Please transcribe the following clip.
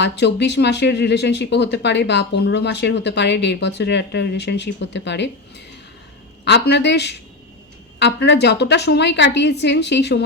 24 মাসের রিলেশনশিপও হতে পারে বা 15 মাসের হতে পারে, 1.5 বছরের একটা রিলেশনশিপ হতে পারে। আপনারা যতটা সময় কাটিয়েছেন সেই সময়।